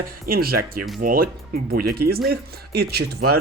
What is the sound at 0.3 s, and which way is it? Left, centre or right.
Speech, right.